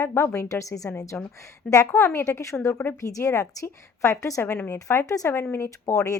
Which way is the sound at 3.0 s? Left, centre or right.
Left.